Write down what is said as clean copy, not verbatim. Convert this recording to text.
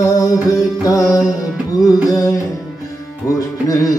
आफ़ताब है हुस्न।